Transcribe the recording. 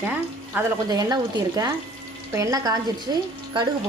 அதில் கொஞ்சம் எண்ணெய் ஊற்றிருக்கேன். இப்போ எண்ணெய் காஞ்சிடுச்சு. கடுகு.